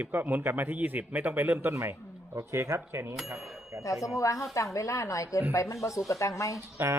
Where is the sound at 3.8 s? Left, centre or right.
Left.